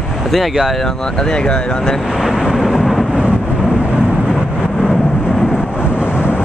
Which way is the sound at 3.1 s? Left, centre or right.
Right.